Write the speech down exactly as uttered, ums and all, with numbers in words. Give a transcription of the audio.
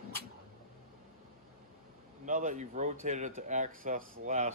Now that you've rotated it to access the last